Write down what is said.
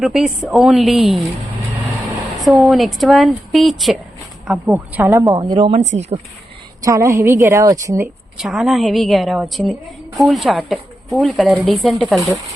Rupees only. So next one peach. అబ్బో, చాలా బాగుంది. రోమన్ సిల్క్, చాలా హెవీ గెరా వచ్చింది, చాలా హెవీ గెరా వచ్చింది. Cool chart, cool colour, decent colour.